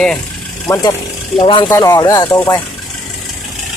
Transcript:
มันจะระวังตอนออกเด้อตรงไป